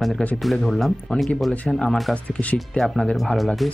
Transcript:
আপনাদের কাছে তুলে ধরলাম। অনেকেই বলেছেন আমার কাছ থেকে শিখতে আপনাদের ভালো লাগে।